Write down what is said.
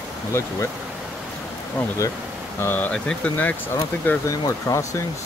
My legs are wet. We're almost there. I think the next, I don't think there's any more crossings.